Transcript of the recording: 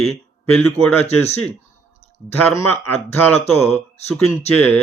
పెళ్లి కూడా చేసి ధర్మ అర్థాలతో సుఖించే.